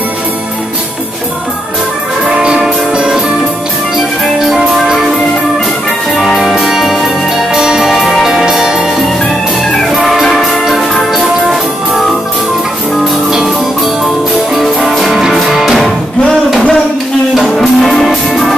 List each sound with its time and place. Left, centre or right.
2.4 s music: centre
4.5 s music: centre
6.1 s music: centre
9.9 s music: centre
13.0 s music: centre
14.5 s music: centre
17.4 s music: centre